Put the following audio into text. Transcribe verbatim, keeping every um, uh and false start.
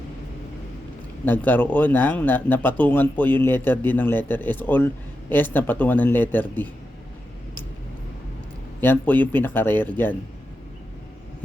Nagkaroon ng, na, napatungan po yung letter D ng letter S. All S napatungan ng letter D. Yan po yung pinaka-rare dyan.